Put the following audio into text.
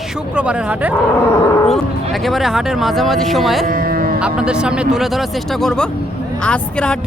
শুক্রবারের হাটে একেবারে হাটের মাঝামাঝি সময়ে আপনাদের সামনে তুলে ধরার চেষ্টা করব আজকের হাট।